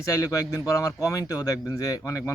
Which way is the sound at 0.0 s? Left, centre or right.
Left.